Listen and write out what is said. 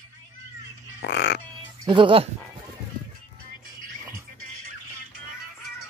이리 들어가.